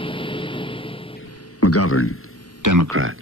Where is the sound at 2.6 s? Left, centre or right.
Right.